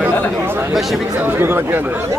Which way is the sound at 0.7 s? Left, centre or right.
Centre.